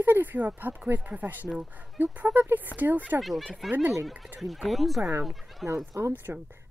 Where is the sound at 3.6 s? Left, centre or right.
Centre.